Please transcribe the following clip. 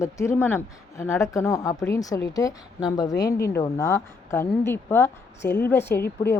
திருமணம் நடக்கணும் அப்படின்னு சொல்லிட்டு நம்ம வேண்டிண்டோன்னா கண்டிப்பாக செல்வ செழிப்புடைய.